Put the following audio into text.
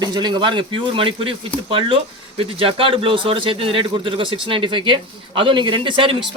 அப்படின்னு சொல்லி இங்கே பாருங்க, பியூர் மணிப்புரி வித் பல்லு வித் ஜக்கார்டு ப்ளவுஸோட சேர்த்து இந்த ரேட் கொடுத்துருக்கோம் 695க்கு. அதுவும் நீங்கள் ரெண்டு சாரி மிக்ஸ்.